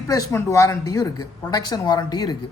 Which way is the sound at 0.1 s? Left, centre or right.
Centre.